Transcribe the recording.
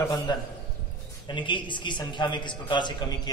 प्रबंधन, यानी कि इसकी संख्या में किस प्रकार से कमी की।